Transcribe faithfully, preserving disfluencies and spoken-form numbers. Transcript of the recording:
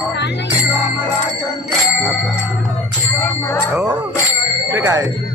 हो, ते काय?